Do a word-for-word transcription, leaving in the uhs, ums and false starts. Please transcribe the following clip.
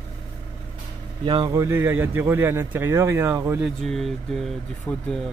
Il y a un relais, il y a des relais à l'intérieur, il y a un relais du, de- du feu de.